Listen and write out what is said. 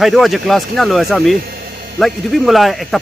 Dibo aji class kina loi ase ami. Like, etu bi moi la ekta.